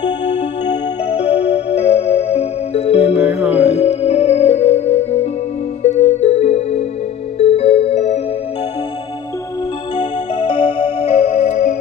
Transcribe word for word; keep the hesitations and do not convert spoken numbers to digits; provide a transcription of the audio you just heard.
Here my high.